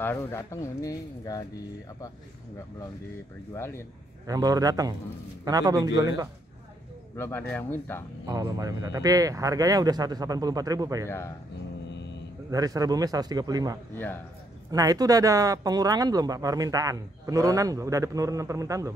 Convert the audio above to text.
Baru datang ini, nggak di apa, nggak, belum diperjualin. Yang baru datang. Kenapa belum dijualin, Pak? Belum ada yang minta. Oh, belum ada yang minta. Tapi harganya udah 184.000, Pak ya? Iya. Dari sebelumnya 135. Iya. Nah, itu udah ada pengurangan belum, Pak? Permintaan? Penurunan belum? Udah ada penurunan permintaan belum?